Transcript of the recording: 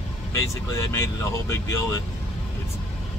Basically, they made it a whole big deal that it's